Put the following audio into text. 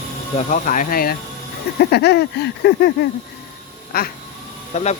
เผื่อเขาขายให้นะ อ่ะ สำหรับ